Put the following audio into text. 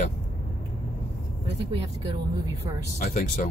But I think we have to go to a movie first. I think so.